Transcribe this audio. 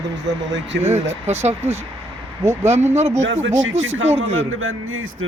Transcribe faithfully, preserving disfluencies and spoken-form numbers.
Dolayı kirliler. Evet, pasaklı. Bo- ben bunlara boklu, Biraz da çirkin boklu spor diyorum. kalmalarını ben niye istiyorum?